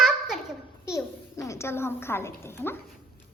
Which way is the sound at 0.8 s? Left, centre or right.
Centre.